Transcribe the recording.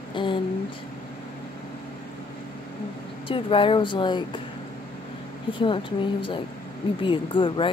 And dude, Ryder was like, he came up to me, he was like, "You being good, right?"